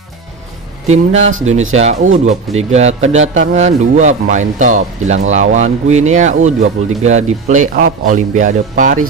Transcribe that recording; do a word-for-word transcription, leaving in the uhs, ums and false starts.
Timnas Indonesia U dua puluh tiga kedatangan dua pemain top jelang lawan Guinea U dua puluh tiga di playoff Olimpiade Paris.